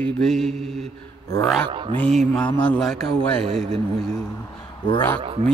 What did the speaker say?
Baby, rock me, mama, like a wagon wheel. Rock me.